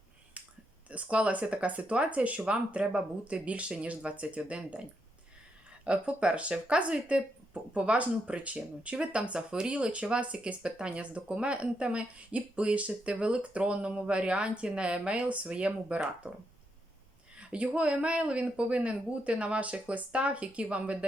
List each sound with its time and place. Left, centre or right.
0.9 s speech: right
2.5 s speech: right
17.3 s speech: right